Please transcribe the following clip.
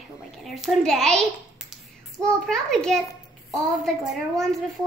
I hope I get her someday. We'll probably get all of the glitter ones before.